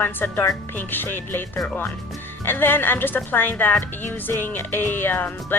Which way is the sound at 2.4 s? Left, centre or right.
Left.